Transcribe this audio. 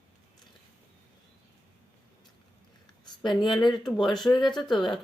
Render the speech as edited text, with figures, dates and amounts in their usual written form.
স্প্যানিয়ালের একটু বয়স হয়ে গেছে তো,